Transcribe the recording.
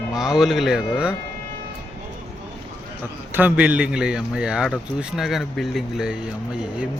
మామూలుగా లేదు. మొత్తం బిల్డింగ్లే అమ్మ, ఏడ చూసినా కానీ బిల్డింగ్లే అమ్మ. ఏం.